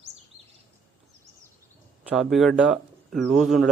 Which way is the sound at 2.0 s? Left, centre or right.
Centre.